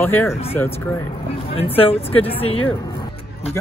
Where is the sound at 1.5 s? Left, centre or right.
Left.